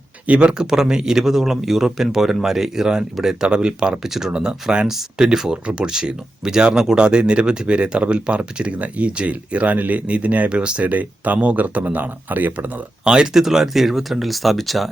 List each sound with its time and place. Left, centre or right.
0.3 s a man's voice: centre
13.1 s speech: centre